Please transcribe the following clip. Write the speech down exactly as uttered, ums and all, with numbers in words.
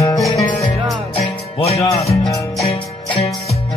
بوجان.